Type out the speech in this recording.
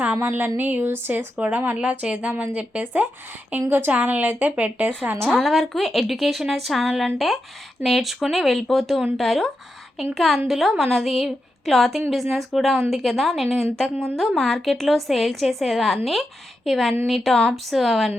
సామాన్లన్నీ యూజ్ చేసుకోవడం అట్లా చేద్దామని చెప్పేసి ఇంకో ఛానల్ అయితే పెట్టేశాను. చాలా వరకు ఎడ్యుకేషనల్ ఛానల్ అంటే నేర్చుకుని వెళ్ళిపోతూ ఉంటారు. ఇంకా అందులో మనది క్లాతింగ్ బిజినెస్ కూడా ఉంది కదా. నేను ఇంతకుముందు మార్కెట్లో సేల్ చేసేదాన్ని ఇవన్నీ టాప్స్ అవన్నీ.